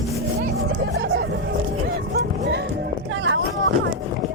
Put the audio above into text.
ข้างหลังมันมอง